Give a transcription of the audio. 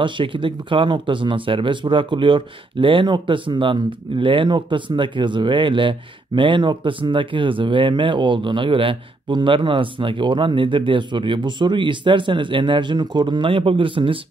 Şekildeki K noktasından serbest bırakılıyor. L noktasındaki hızı V L, M noktasındaki hızı VM olduğuna göre bunların arasındaki oran nedir diye soruyor. Bu soruyu isterseniz enerjinin korunumundan yapabilirsiniz.